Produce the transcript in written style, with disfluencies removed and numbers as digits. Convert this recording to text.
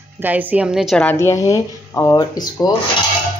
Guys ये हमने चढ़ा दिया है और इसको।